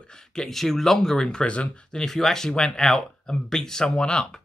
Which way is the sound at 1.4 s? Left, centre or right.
Left.